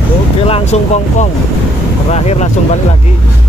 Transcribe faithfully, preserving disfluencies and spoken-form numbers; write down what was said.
Oke, langsung pong-pong. Terakhir langsung balik lagi.